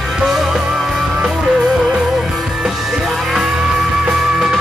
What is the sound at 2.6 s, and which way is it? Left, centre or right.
Music, centre.